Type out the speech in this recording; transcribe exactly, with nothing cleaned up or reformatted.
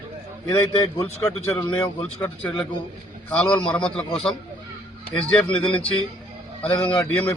ఏదైతే గొలుసుకట్టు చెరువులు ఉన్నాయో, గొలుసుకట్టు చెరువులకు కాలువల మరమ్మతుల కోసం ఎస్డిఎఫ్ నిధుల నుంచి, అదేవిధంగా డిఎంఎఫ్.